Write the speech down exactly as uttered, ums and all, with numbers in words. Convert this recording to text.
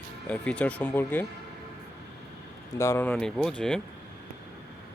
Feature সম্পর্কে ধারণা নিব যে।